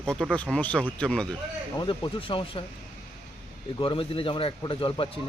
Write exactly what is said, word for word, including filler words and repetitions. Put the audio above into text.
কতটা সমস্যা হচ্ছে আপনাদের? আমাদের প্রচুর সমস্যা। এই গরমের দিনে যে আমরা এক ফোঁটা জল পাচ্ছি না।